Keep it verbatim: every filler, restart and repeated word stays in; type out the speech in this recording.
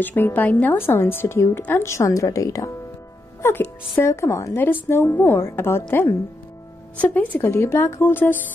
Made by NASA Institute and Chandra Data. Okay, so come on, let us know more about them. So basically, black holes are